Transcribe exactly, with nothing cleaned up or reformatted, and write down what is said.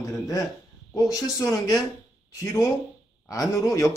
되는데, 꼭 실수하는 게 뒤로 안으로 옆.